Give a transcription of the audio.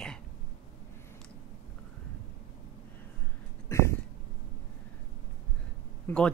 5。